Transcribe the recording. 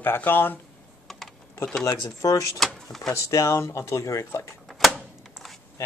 Back on, put the legs in first, and press down until you hear a click.